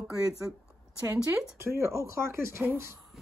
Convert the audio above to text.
Is changed? 2-year-old clock has changed?